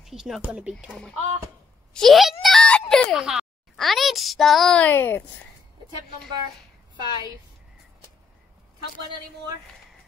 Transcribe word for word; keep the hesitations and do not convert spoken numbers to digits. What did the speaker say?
She's not gonna beat Tommy. Oh. She hit none! I need stove. Attempt number five. Can't win anymore.